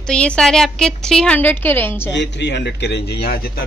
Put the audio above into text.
तो ये सारे आपके 300 के रेंज है। ये 300 के रेंज है। यहाँ जितना।